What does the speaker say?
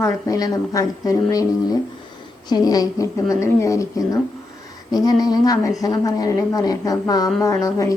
കുഴപ്പമില്ല, നമുക്ക് അടുത്തൊരു ബ്രീഡിങ്ങിൽ ശരിയായി കിട്ടുമെന്ന് വിചാരിക്കുന്നു. നിങ്ങൾക്ക് എന്തെങ്കിലും കമൻസൊക്കെ പറയാനുണ്ടെങ്കിൽ പറയാം കേട്ടോ. പാമ്പാണോ?